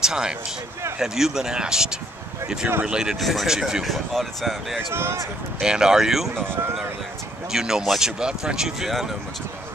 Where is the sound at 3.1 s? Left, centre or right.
Centre.